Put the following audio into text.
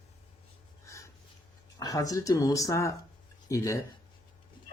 Hazreti Musa ile.